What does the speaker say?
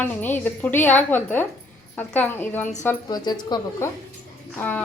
ಇದು ಪುಡಿ ಆಗವಲ್ದು, ಅದಕ್ಕೆ ಇದು ಒಂದು ಸ್ವಲ್ಪ ಜಜ್ಕೋಬೇಕು.